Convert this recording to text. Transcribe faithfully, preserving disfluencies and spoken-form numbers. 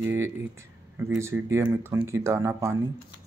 ये एक V C D है मिथुन की दाना पानी।